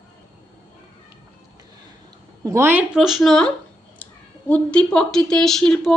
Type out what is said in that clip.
গয়ের প্রশ্ন, উদ্দীপকটিতে শিল্প